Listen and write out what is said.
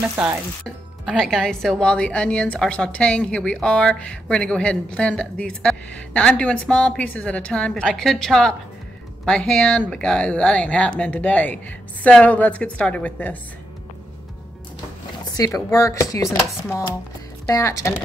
Aside. All right, guys, so while the onions are sauteing, here we are. We're gonna go ahead and blend these up. Now I'm doing small pieces at a time because I could chop by hand, but guys, that ain't happening today. So let's get started with this. Let's see if it works using a small batch. And